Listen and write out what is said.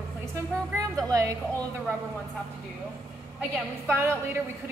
Replacement program that like all of the rubber ones have to do. Again, we found out later we could